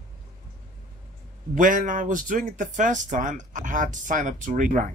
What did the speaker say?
When I was doing it the first time, I had to sign up to Rerank.